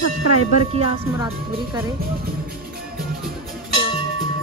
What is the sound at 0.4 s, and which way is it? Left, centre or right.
A woman's voice, right.